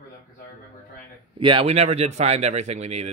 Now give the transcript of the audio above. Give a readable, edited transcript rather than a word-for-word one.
Yeah, we never did find everything we needed.